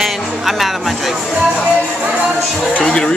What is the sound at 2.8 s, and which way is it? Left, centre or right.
Speech, centre.